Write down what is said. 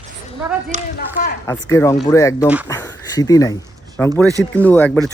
আজকে রংপুরে একদম শীতই নাই। রংপুরের শীত কিন্তু একবারে।